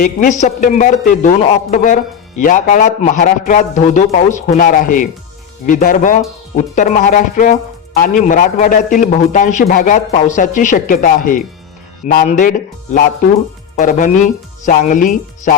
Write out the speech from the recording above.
21 September ते 2 October या काळात महाराष्ट्रात धोधो पाऊस होणार आहे. विदर्भ, उत्तर महाराष्ट्र आणि मराठवाड्यातील बहुतांशी भागात पावसाची शक्यता आहे. नांदेड, लातूर, परभणी, सांगली,